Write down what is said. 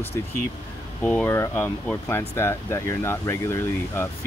Heap or plants that you're not regularly